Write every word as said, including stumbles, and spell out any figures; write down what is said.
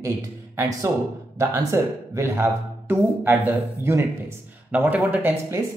eight. And so the answer will have two at the unit place. Now what about the tens place?